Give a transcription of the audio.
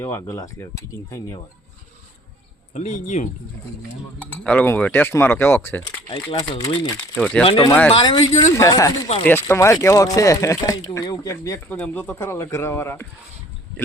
એવા ગ્લાસ લેવા ફિટિંગ થાય ને એવા હલી ગયું. હાલો બંબુ, ટેસ્ટ મારો, કેવો છે? આ ક્લાસ જ હોય ને. તો ટેસ્ટ તો માર. મારે વહી ગયું ને, મારે નથી પાડો. ટેસ્ટ તો માર, કેવો છે? કાંઈ તું એવું ક્યાંક દેખતો ને, આમ જો તો ખરા લઘરા વાળા.